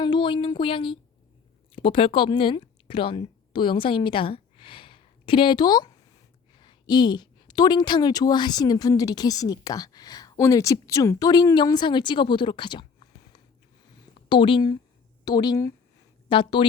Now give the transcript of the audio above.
누워있는 고양이. 뭐 별거 없는 그런 또 영상입니다. 그래도 이 또링탕을 좋아하시는 분들이 계시니까 오늘 집중 또링 영상을 찍어보도록 하죠. 또링, 또링, 나 또링.